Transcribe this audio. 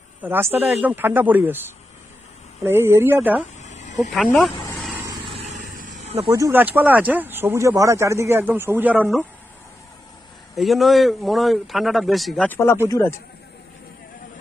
রাস্তাটা একদম ঠান্ডা পরিবেশ, মানে এই এরিয়াটা খুব ঠান্ডা, না প্রচুর গাছপালা আছে, সবুজে ভরা চারিদিকে, একদম সবুজ অরণ্য। এই জন্যই মনে হয় ঠান্ডাটা বেশি, গাছপালা প্রচুর আছে।